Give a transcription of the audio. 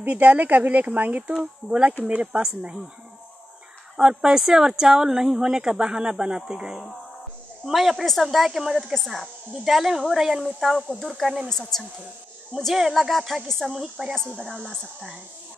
विद्यालय का अभिलेख मांगी तो बोला कि मेरे पास नहीं है और पैसे और चावल नहीं होने का बहाना बनाते गए। मैं अपने समुदाय के मदद के साथ विद्यालय में हो रही अनियमितताओं को दूर करने में सक्षम थी। मुझे लगा था कि सामूहिक प्रयास ही बदलाव ला सकता है।